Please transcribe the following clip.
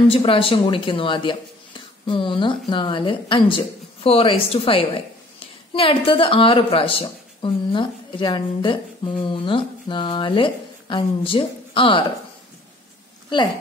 5 പ്രാവശ്യം ഗുണിക്കുന്നു ആദ്യം. 3 4 5, 4 raised to 5 ആയി. ഇനി അടുത്തത് 6 പ്രാവശ്യം. 1 2 3 4 5 6 അല്ലേ?